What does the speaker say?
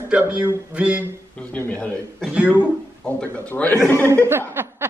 W, V. This is giving me a headache. U. I don't think that's right.